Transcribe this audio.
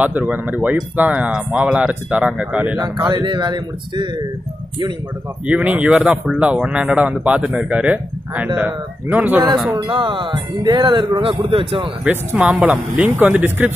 பார்த்துருக்கோம். இந்த மாதிரி ஒய்ஃப் தான் மாவெல்லாம் அரைச்சி தராங்க காலையில. காலையிலே வேலையை முடிச்சுட்டு ஈவினிங் மட்டும் தான். ஈவினிங் இவர் தான் ஃபுல்லாக ஒன் ஹேண்டடாக வந்து பார்த்துட்டு இருக்காரு. அண்ட் இன்னொன்று சொல்லணும்னா இந்த ஏரியாவில் இருக்கிறவங்க கொடுத்து வச்சவங்க. வெஸ்ட் மாம்பலம் லிங்க் வந்து டிஸ்கிரிப்ஷன்.